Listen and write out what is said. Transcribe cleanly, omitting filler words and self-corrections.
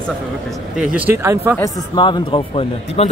Dafür wirklich. Digga, hier steht einfach, es ist Marvin drauf, Freunde. Sieht man